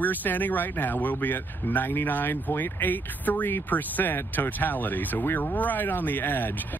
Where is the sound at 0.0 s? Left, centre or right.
Left.